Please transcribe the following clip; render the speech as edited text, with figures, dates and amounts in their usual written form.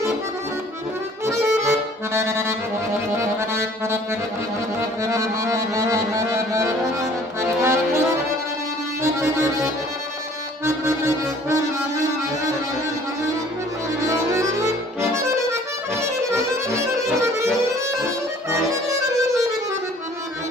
(no speech)